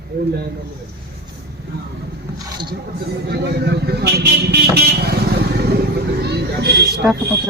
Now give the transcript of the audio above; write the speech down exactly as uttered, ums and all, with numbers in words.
Staff.